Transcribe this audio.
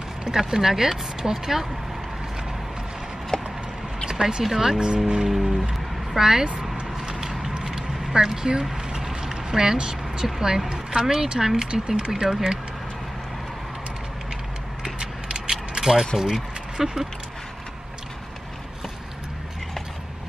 I got the nuggets, 12 count. Spicy deluxe. Ooh. Fries, barbecue, ranch, Chick-fil-A. How many times do you think we go here? Twice a week.